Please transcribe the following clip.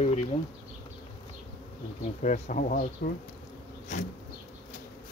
Într-un fel sau altul.